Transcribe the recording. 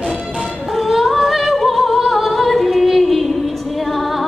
爱我的家。